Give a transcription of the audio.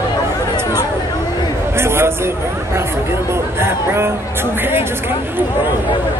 That's what I said, bro. Bro, forget about that, bro. 2K just came out, bro.